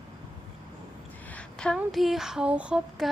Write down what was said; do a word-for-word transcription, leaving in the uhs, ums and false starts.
ทั้งที่เฮาคบกั